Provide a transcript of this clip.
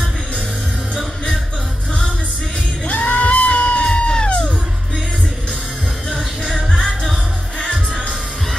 Don't ever come to see me. Too busy. What the hell? I don't have time.